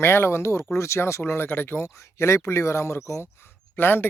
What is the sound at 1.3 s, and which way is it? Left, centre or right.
Speech, left.